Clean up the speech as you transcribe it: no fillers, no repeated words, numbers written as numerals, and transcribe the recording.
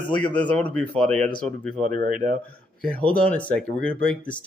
Look at this. I want to be funny. I just want to be funny right now. Okay, hold on a second. We're going to break this.